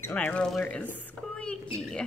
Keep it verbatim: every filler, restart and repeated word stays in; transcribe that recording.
My roller is squeaky.